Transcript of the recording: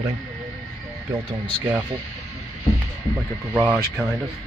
Built on scaffold, like a garage kind of.